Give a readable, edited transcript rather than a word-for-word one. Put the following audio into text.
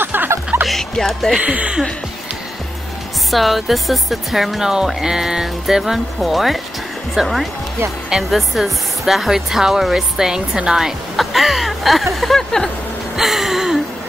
So this is the terminal in Devonport. Is that right? Yeah. And this is the hotel where we're staying tonight.